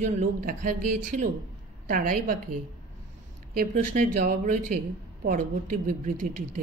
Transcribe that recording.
লোক দেখা গিয়েছিল, তারাই বা কে? এ প্রশ্নের জবাব রয়েছে পরবর্তী বিবৃতিটিতে।